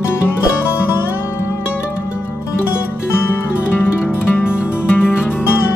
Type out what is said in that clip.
(no speech)